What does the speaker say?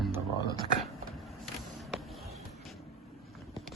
Bunu da bağladık.